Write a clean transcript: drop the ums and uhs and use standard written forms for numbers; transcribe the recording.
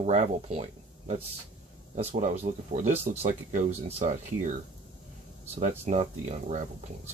Unravel point. That's what I was looking for. This looks like it goes inside here, so that's not the unravel point.